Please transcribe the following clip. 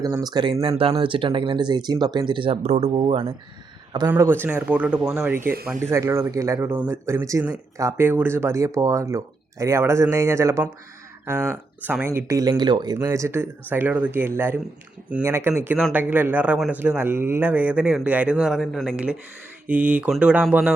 നമസ്കാരം. ഇന്ന് എന്താണെന്ന് വെച്ചിട്ടുണ്ടെങ്കിൽ എന്റെ ചേച്ചിയും പപ്പയും തിരിച്ച് അബ്രോഡ് പോവുകയാണ്. അപ്പോൾ നമ്മുടെ കൊച്ചിൻ എയർപോർട്ടിലോട്ട് പോകുന്ന വഴിക്ക് വണ്ടി സൈഡിലോട്ടൊക്കെ എല്ലാവരും കൂടെ ഒന്ന് ഒരുമിച്ച് നിന്ന് കാപ്പിയൊക്കെ കുടിച്ച് പതിയെ പോകാമല്ലോ. കാര്യം അവിടെ ചെന്ന് കഴിഞ്ഞാൽ ചിലപ്പം സമയം കിട്ടിയില്ലെങ്കിലോ എന്ന് വെച്ചിട്ട് സൈഡിലോട്ട് ഒതുക്കി എല്ലാവരും ഇങ്ങനെയൊക്കെ നിൽക്കുന്നുണ്ടെങ്കിലും എല്ലാവരുടെ മനസ്സിൽ നല്ല വേദനയുണ്ട്. കാര്യം എന്ന് പറഞ്ഞിട്ടുണ്ടെങ്കിൽ ഈ കൊണ്ടുവിടാൻ പോകുന്ന.